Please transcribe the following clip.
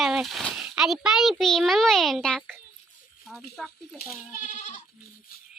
आधी पाणी पी, मग वैरण टाक. आधी टाकते का?